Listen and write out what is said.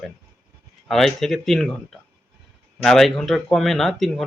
2.5 থেকে 3 ঘন্টা, 2.5 ঘন্টার কমে না, 3 ঘন্টা।